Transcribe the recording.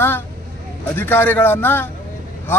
ಅಧಿಕಾರಿಗಳನ್ನು.